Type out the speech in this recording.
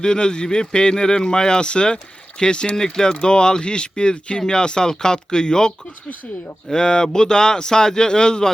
Gördüğünüz gibi peynirin mayası kesinlikle doğal, hiçbir kimyasal katkı yok. Hiçbir şey yok. Bu da sadece öz.